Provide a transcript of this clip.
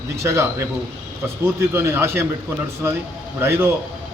దీక్షగా రేపు ఒక స్ఫూర్తితోని ఆశయం పెట్టుకొని నడుస్తున్నది. ఇప్పుడు 5వ